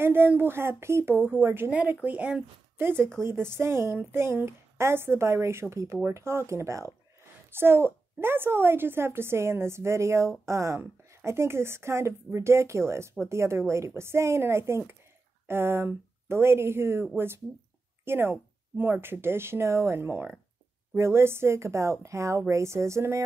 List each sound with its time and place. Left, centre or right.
0.0 s speech: right
1.7 s speech: centre
2.8 s a child's voice: right